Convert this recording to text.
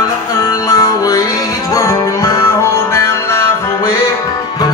To earn my wage, working my whole damn life away.